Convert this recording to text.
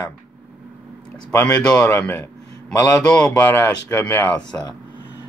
С помидорами. Молодого барашка мяса.